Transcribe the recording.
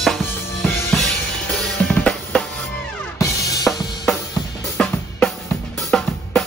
(no speech)